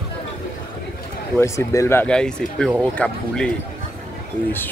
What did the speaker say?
Ou wè se bèl bagay, se euro k ap boule. E.